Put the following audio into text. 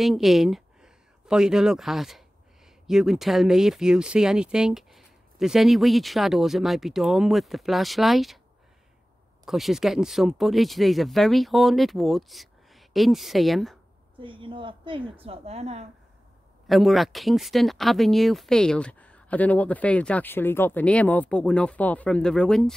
In for you to look at. You can tell me if you see anything. There's any weird shadows that might be done with the flashlight. Because she's getting some footage. These are very haunted woods in Seaham. See, you know that thing, it's not there now. And we're at Kingston Avenue Field. I don't know what the field's actually got the name of, but we're not far from the ruins.